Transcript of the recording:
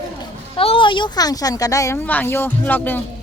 แล้วก็อยู่ข้างฉันก็ได้มันว่างอยู่ล็อกหนึ่ง